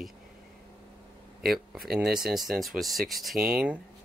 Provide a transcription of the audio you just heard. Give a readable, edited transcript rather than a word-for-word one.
It in this instance was 16.